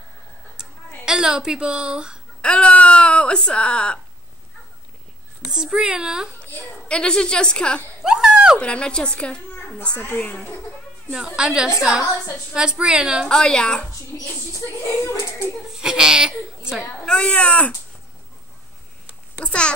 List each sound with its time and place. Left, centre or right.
0.6 s a sound: centre
2.4 s speech: centre
5.4 s a child's voice: centre
6.9 s speech: centre
8.0 s dog: centre
8.5 s speech: centre
10.0 s speech: left
11.1 s a child's voice: centre
13.3 s speech: centre
14.1 s speech: left
15.7 s speech: centre
17.0 s speech: centre
19.4 s speech: centre